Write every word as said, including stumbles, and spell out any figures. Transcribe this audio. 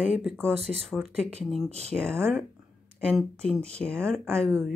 Because it's for thickening hair and thin hair, I will